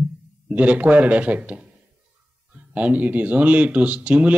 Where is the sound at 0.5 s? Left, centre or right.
Centre.